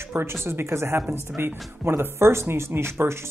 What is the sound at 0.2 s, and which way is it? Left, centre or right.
Speech, right.